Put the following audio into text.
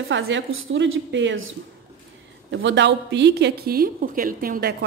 Fazer a costura de peso. Eu vou dar o pique aqui, porque ele tem um decote.